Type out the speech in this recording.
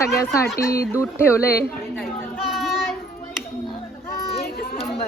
सगळ्यासाठी दूध ठेवलंय.